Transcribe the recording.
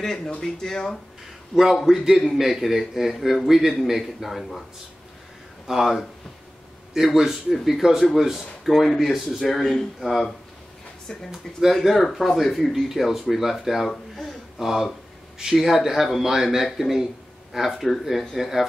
It, no big deal. Well, we didn't make it. We didn't make it 9 months. It was because it was going to be a cesarean. There are probably a few details we left out. She had to have a myomectomy after.